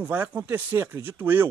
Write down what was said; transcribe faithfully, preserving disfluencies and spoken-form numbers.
Vai acontecer, acredito eu.